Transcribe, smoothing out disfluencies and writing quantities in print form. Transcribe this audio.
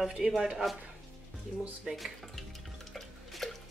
Läuft eh bald ab. Die muss weg.